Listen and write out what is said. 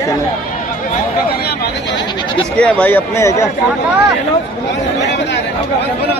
किसके हैं भाई, अपने हैं क्या?